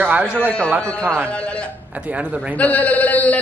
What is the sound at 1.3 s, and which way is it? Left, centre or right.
Speech, centre.